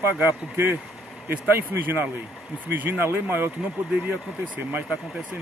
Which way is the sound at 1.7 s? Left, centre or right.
Right.